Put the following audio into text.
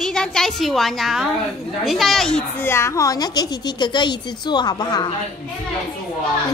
大家一起玩啊！人家要椅子啊，吼，你要给弟弟哥哥椅子坐，好不好？椅子要坐啊。